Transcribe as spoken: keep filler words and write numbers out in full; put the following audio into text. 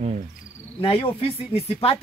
Na hiyo ofisi nisipate.